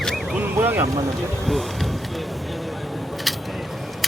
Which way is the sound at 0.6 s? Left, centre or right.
Right.